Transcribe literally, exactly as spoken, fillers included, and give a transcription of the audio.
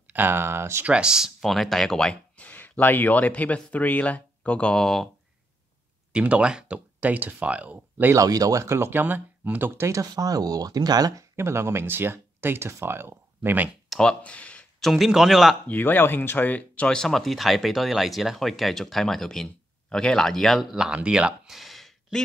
誒 stress 放喺第一個位。例如我哋 paper three 咧嗰個點讀咧？讀 data file。你留意到嘅佢錄音咧唔讀 data file 嘅喎，點解咧？因為兩個名詞啊，data file，明唔明？好啊，重點講咗啦。如果有興趣再深入啲睇，俾多啲例子咧，可以繼續睇埋條片。OK，嗱，而家難啲嘅啦。